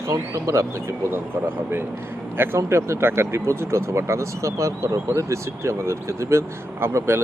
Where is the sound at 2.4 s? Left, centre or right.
Right.